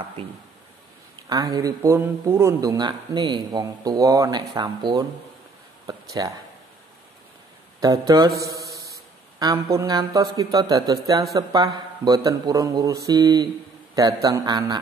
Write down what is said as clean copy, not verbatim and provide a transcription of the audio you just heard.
Ati. Akhiripun purun ndongakne wong tuwa nek sampun pejah. Dados ampun ngantos kita dados tiyang sepah mboten purun ngurusi dhateng anak.